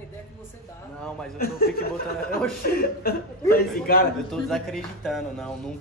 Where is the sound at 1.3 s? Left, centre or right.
Left.